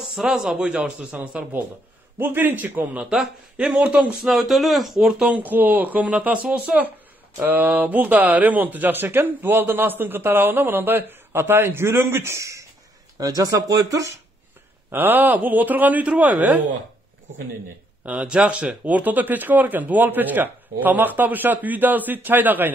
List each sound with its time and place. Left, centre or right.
0.1 s a man's voice: centre
2.1 s speech: right
3.0 s a man's voice: centre
4.2 s speech: centre
5.3 s a man's voice: right
12.4 s speech: right
13.2 s speech: right
14.9 s a man's voice: right
18.0 s a man's voice: right